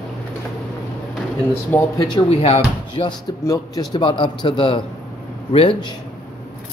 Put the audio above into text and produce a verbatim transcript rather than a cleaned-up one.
In the small pitcher, we have just milk just about up to the ridge.